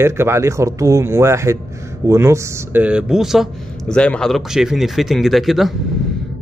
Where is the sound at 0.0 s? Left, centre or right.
Centre.